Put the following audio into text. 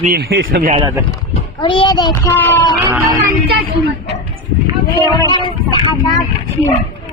ये सब याद आता है। और ये देखा।